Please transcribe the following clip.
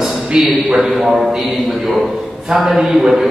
Be it when you are dealing with your family, when you